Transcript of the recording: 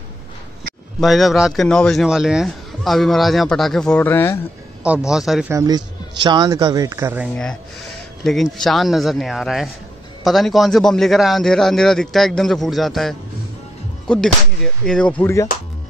भाई साहब रात के 9 बजने वाले हैं, अभी महाराज यहाँ पटाखे फोड़ रहे हैं और बहुत सारी फैमिली चांद का वेट कर रही है, लेकिन चांद नज़र नहीं आ रहा है। पता नहीं कौन से बम लेकर आया, अंधेरा अंधेरा दिखता है, एकदम से फूट जाता है, कुछ दिखाई नहीं दे। ये देखो फूट गया।